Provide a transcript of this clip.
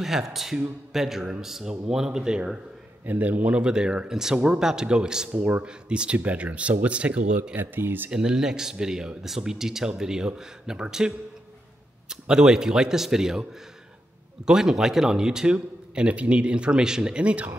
Have two bedrooms, so one over there and then one over there. And so we're about to go explore these two bedrooms. So let's take a look at these in the next video. This will be detailed video number 2. By the way, if you like this video, go ahead and like it on YouTube. And if you need information anytime,